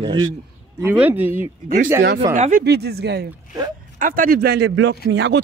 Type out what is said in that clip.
You went the Christian fan. Have you beat this guy? After the blind, they block me. I go.